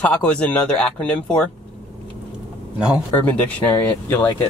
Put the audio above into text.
Taco is another acronym for? No. Urban Dictionary it. You'll like it.